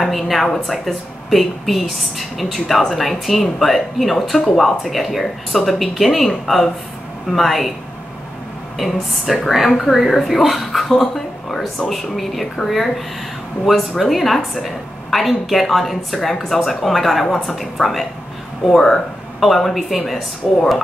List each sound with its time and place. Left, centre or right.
0.0 s a woman's voice: centre
8.7 s a woman's voice: centre